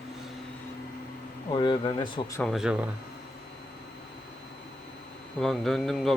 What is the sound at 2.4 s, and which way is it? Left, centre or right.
Speech, centre.